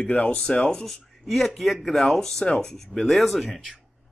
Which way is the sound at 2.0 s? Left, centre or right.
Centre.